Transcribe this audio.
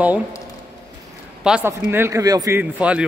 Bauen. Passt auf den LKW auf jeden Fall.